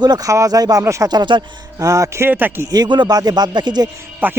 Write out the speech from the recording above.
খাওয়া যায় বা আমরা সচরাচর খেয়ে থাকি, এগুলো বাদে বাদ বাকি যে পাখি।